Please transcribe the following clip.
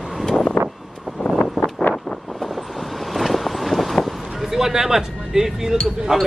You see one night match, if you look up.